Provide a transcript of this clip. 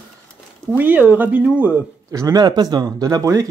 Oui, Rabinou, je me mets à la place d'un abonné qui